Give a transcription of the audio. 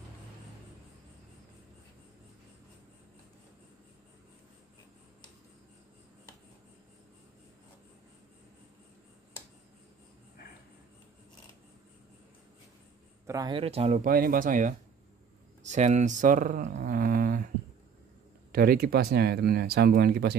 Terakhir jangan lupa ini pasang ya sensor dari kipasnya ya teman-teman, sambungan kipas.